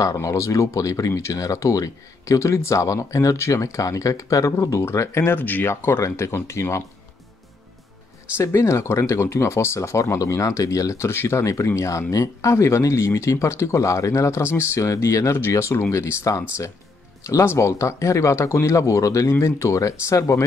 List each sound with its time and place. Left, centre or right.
0.0 s speech: left
8.4 s speech: left